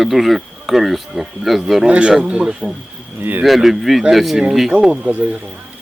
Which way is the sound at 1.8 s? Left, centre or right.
Right.